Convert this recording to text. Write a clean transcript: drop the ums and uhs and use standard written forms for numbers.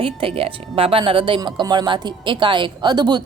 થઈ ગયા છે. બાબાના હૃદય કમળમાંથી એકાએક અદ્ભુત.